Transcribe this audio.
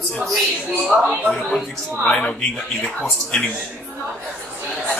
Sense with the politics of Raila Odinga in the coast anymore.